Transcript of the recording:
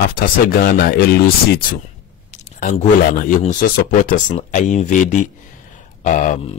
After sɛ Ghana elose to Angola no, yɛhu sɛ supporters no ainvade.